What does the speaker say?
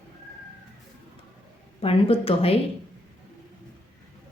பண்புத்தொகை.